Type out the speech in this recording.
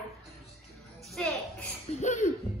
6.